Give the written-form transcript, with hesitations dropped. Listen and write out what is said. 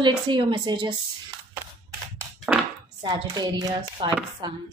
Let's see your messages. Sagittarius, fire sign.